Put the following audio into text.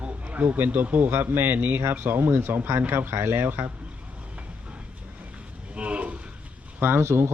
ลูกเป็นตัวผู้ครับ แม่นี้ครับ22,000ครับขายแล้วครับ ความสูง